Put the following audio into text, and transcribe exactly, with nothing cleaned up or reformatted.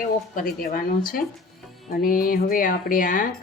Of કરી દેવાનો છે. અને હવે આપણે આ